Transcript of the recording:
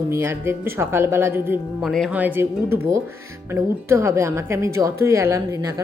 আর দেখবে সকালবেলা যদি মনে হয় যে উঠবো, মানে উঠতে হবে আমাকে, আমি যতই অ্যালার্ম দিই না কেন।